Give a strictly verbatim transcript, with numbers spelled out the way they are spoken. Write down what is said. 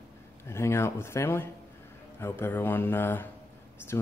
and hang out with family. I hope everyone uh, is doing